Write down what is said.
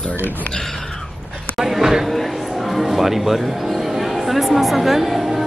Started. Body butter. Body butter? Don't it smell so good?